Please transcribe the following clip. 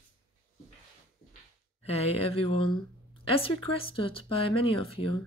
Hey everyone! As requested by many of you,